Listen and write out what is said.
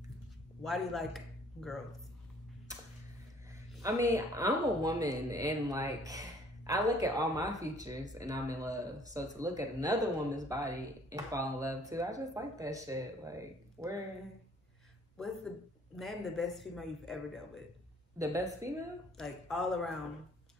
Why do you like girls? I mean, I'm a woman and like I look at all my features and I'm in love. So to look at another woman's body and fall in love too, I just like that shit. Like, where? What's the name the best female you've ever dealt with? The best female? Like all around.